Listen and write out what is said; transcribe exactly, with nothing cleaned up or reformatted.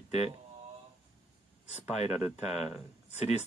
て、スパイラルターン、スリー。